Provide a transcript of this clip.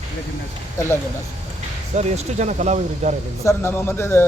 ಎಲ್ಲ ಜನ. ಸರ್, ಎಷ್ಟು ಜನ ಕಲಾವಿದರು ಇದ್ದಾರೆ ನಿಮ್ಮ? ಸರ್, ನಮ್ಮ ಮಧ್ಯೆ.